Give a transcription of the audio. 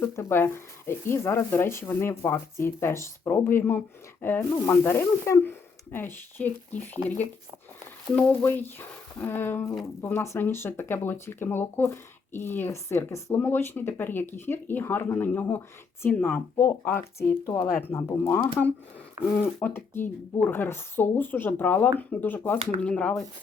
Тебе. І зараз, до речі, вони в акції теж спробуємо. Ну, мандаринки, ще кефір якийсь новий, бо в нас раніше таке було тільки молоко і сир кисломолочний, тепер є кефір і гарна на нього ціна. По акції туалетна бумага. Отакий бургер соус уже брала. Дуже класно, мені нравиться.